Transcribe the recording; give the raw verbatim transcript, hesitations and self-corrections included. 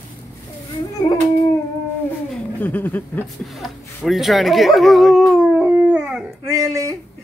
What are you trying to get, Callie? Really?